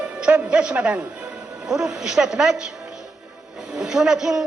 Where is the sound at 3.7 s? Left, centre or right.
Centre.